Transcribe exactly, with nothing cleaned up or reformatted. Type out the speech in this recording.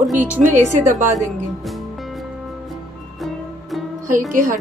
और बीच में ऐसे दबा देंगे हल्के हाथ।